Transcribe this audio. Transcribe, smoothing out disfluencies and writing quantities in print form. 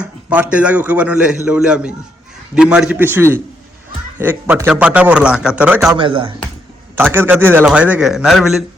पाट्टे जागे उखे बनवले लवले आम्ही. डीमार्टची पिशवी एक पटक्या पाटा भरला का तर काम याचा ताकद कधी द्यायला माहिती आहे का नाही रे मिलिंद?